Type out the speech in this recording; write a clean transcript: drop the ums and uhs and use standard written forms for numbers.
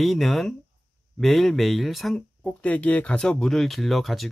A는 매일매일 산 꼭대기에 가서 물을 길러 가지고.